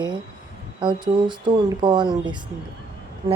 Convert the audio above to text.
అవి చూస్తూ ఉండిపోవాలనిపిస్తుంది.